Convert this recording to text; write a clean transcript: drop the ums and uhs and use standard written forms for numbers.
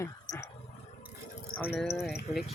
เอาเลย ตัวเล็ก